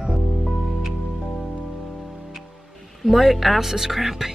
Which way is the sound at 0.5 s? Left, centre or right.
Centre.